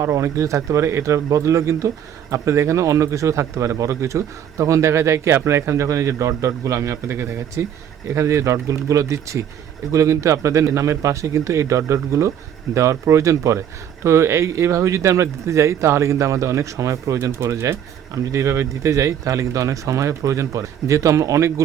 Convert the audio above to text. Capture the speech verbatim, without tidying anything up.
আরও অনেক কিছু থাকতে পারে। এটার বদলেও কিন্তু আপনাদের এখানে অন্য কিছু থাকতে পারে, বড় কিছু। তখন দেখা যায় কি, আপনারা এখানে যখন এই যে ডট ডটগুলো আমি আপনাদেরকে দেখাচ্ছি, এখানে যে ডটগুলো দিচ্ছি, এগুলো কিন্তু আপনাদের নামের পাশে কিন্তু এই ডট ডটগুলো দেওয়ার প্রয়োজন পড়ে। তো এই এইভাবে যদি আমরা দিতে যাই তাহলে কিন্তু আমাদের অনেক সময় প্রয়োজন পড়ে যায়। আমি যদি এইভাবে দিতে যাই তাহলে কিন্তু অনেক সময়ের প্রয়োজন পড়ে, যেহেতু আমরা অনেকগুলো।